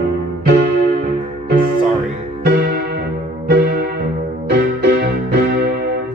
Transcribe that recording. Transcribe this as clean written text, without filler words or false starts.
Sorry.